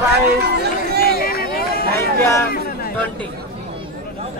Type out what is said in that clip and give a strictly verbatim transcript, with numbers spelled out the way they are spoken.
Five, Naikya twenty.